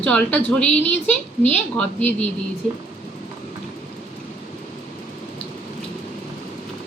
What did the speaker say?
জলটা ঝরিয়ে নিয়েছি, নিয়ে ঘর দিয়ে দিয়ে দিয়েছি।